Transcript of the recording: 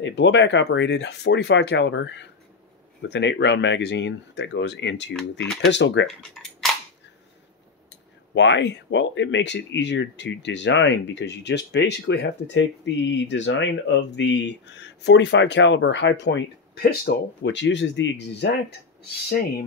A blowback operated 45 caliber with an 8-round magazine that goes into the pistol grip. Why? Well, it makes it easier to design because you just basically have to take the design of the 45 caliber Hi-Point pistol, which uses the exact same